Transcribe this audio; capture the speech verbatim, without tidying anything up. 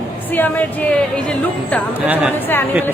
সিয়ামের যে এই যে লুকটা, আমার কাছে মনে হচ্ছে অ্যানিমেলের।